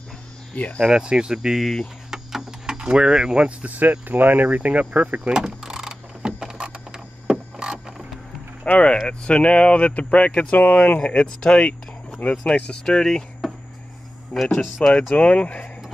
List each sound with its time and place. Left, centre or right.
0.8 s speech: right
2.0 s a sound: centre
2.8 s speech: right
3.3 s speech: right
3.7 s speech: right
5.3 s a sound: centre
8.6 s speech: left
11.0 s speech: left
12.2 s speech: left
12.8 s speech: centre
14.3 s speech: centre
14.8 s speech: left